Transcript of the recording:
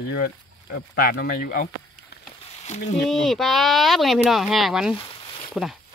อยู่ ปาดหน่อไม้อยู่ เอ้า มันเห็ด นี่ ป้า เบิ่งไงพี่น้อง ฮากมัน พุ้นน่ะ